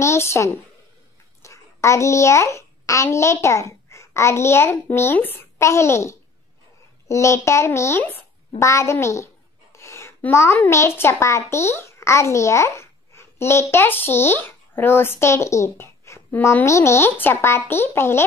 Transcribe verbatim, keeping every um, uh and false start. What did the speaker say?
Nation. Earlier and later. Earlier means पहले, later means बाद में। Mom made chapati earlier, later she roasted it. Mummy ने चपाती पहले।